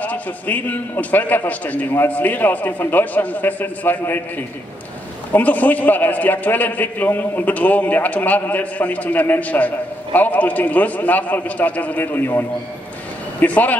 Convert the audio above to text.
Steht für Frieden und Völkerverständigung als Lehre aus dem von Deutschland entfesselten Zweiten Weltkrieg. Umso furchtbarer ist die aktuelle Entwicklung und Bedrohung der atomaren Selbstvernichtung der Menschheit, auch durch den größten Nachfolgestaat der Sowjetunion. Wir fordern